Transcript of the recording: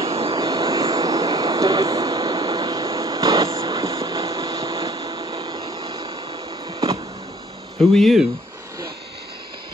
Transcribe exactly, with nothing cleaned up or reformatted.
Who are you?